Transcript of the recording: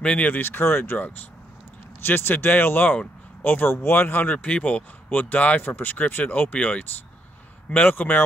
Many of these current drugs. Just today alone, over 100 people will die from prescription opioids. Medical marijuana.